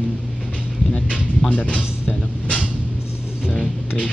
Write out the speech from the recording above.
In het onderwijs zelf. Ze krijgen.